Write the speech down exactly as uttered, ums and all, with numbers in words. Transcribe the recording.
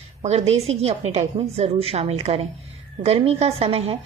मगर देसी घी अपनी डाइट में ज़रूर शामिल करें। गर्मी का समय है।